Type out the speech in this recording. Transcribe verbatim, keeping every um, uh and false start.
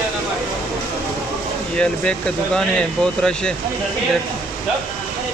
ये अलबेग का दुकान है, बहुत रश है। देख।